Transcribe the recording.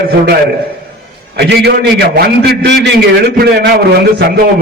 சொல்றாரு, ஐயோ நீங்க வந்துட்டு நீங்க எழுப்பலைன்னா அவர் வந்து சந்தோஷம்.